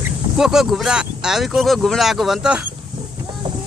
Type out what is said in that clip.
को को घुम्न, हामी को को घुम्न आएको भन् त?